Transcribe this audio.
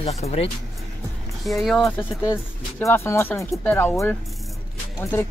Dacă vreți. Și eu o să setez ceva frumos, să-l închid pe Raul. Un trick.